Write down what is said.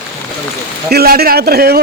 কি লাঠির আয়ত্ত হেব।